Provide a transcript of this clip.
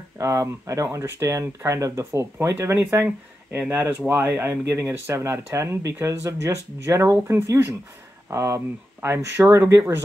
I don't understand kind of the full point of anything, and that is why I am giving it a 7 out of 10, because of just general confusion. I'm sure it'll get resolved.